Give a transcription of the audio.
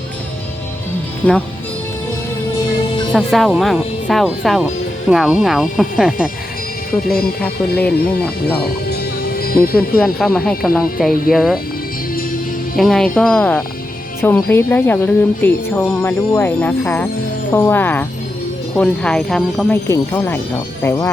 เนาะ เศร้าๆมั่งเศร้าเศร้าเหงาเหงา พูดเล่นค่ะพูดเล่นไม่เหงาหรอก มีเพื่อนๆเข้ามาให้กำลังใจเยอะ ยังไงก็ ชมคลิปแล้วอย่าลืมติชมมาด้วยนะคะ เพราะว่า คนถ่ายทำก็ไม่เก่งเท่าไหร่หรอก แต่ว่า